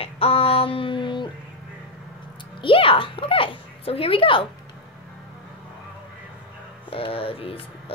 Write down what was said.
Yeah, okay. So here we go. Jeez.